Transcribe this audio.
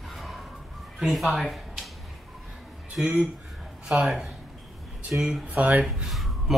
25, 2, 5, 2, 5 more.